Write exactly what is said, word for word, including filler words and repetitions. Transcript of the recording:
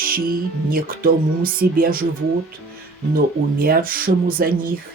Не к тому себе живут, но умершему за них.